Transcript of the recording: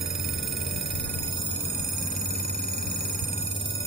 (no speech)